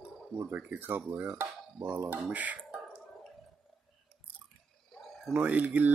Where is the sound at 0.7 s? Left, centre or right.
Right.